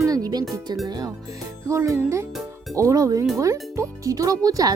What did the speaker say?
이벤트 있잖아요. 그걸로 했는데 어라 웬걸? 또 뒤돌아보지.